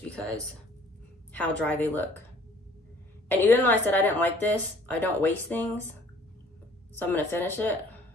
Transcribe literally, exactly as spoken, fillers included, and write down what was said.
Because how dry they look. And even though I said I didn't like this, I don't waste things. So I'm gonna finish it.